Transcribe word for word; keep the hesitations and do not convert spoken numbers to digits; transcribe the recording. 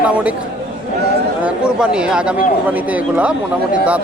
মোটামুটি কুরবানি, আগামী কুরবানিতে এগুলা মোটামুটি দাঁত।